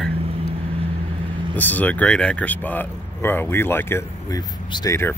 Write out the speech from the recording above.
This is a great anchor spot. Well, we like it. We've stayed here.